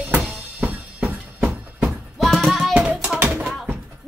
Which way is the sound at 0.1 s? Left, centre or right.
Right.